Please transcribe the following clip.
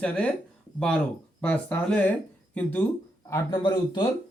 4-এ 12। বাস, তাহলে কিন্তু 8 নম্বরের উত্তর।